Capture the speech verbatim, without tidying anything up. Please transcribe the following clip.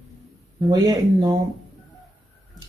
نواياه إنه.